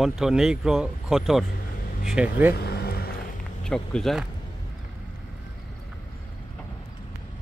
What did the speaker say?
Montenegro Kotor şehri. Çok güzel.